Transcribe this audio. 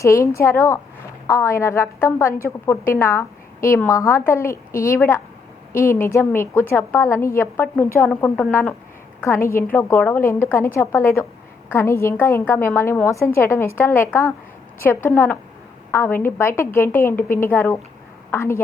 చేయించారో ఆయన రక్తం పంచుకు పుట్టిన ఈ మహాతల్లి ఈవిడ. ఈ నిజం మీకు చెప్పాలని ఎప్పటి నుంచో అనుకుంటున్నాను, కానీ ఇంట్లో గొడవలు ఎందుకని చెప్పలేదు. కానీ ఇంకా ఇంకా మిమ్మల్ని మోసం చేయడం ఇష్టం లేక చెప్తున్నాను. ఆవిడ్ని బయటకు గెంటేయండి పిన్ని గారు అని.